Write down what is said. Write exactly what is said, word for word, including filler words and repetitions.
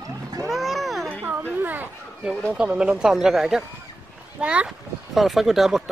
Kommer. Jo, de kommer, men de tar andra vägen. Va? Farfar går där borta.